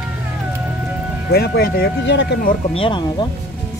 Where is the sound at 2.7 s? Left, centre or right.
Left.